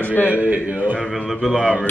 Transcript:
Lit, yo. That'd have been a little bit louder.